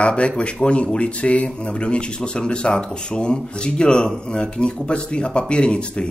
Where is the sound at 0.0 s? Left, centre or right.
Left.